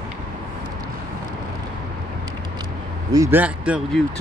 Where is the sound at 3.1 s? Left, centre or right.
Centre.